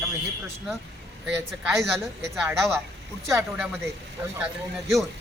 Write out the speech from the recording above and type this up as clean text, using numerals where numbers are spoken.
त्यामुळे हे प्रश्न याचं काय झालं याचा आढावा पुढच्या आठवड्यामध्ये आम्ही तातडीनं घेऊन.